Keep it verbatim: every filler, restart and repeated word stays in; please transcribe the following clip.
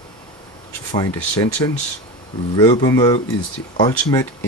To find a sentence, Robomo is the ultimate.